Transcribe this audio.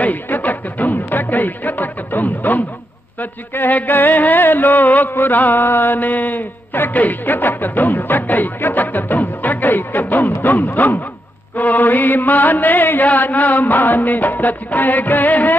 कचक तुम चकई कचक तुम तुम। सच कह गए हैं लोग पुराने, चकई कचक तुम चकई कचक तुम चकई तुम तुम तुम। कोई माने या ना माने, सच कह गए हैं।